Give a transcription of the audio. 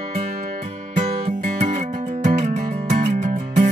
(no speech)